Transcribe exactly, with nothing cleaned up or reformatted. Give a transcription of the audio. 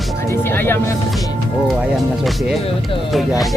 Ada isi ayam dengan sosis. Oh, ayam dengan sosis eh. Ya, betul. Itu je harga.